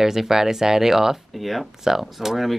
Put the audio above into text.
Thursday, Friday, Saturday off. Yeah. So we're going to be